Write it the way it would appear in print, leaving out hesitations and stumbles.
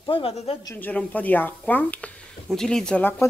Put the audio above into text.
Poi vado ad aggiungere un po' di acqua, utilizzo l'acqua.